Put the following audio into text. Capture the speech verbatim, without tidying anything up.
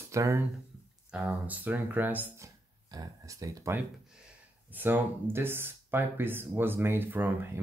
Stern, uh, Sterncrest uh, estate pipe. So this pipe is was made from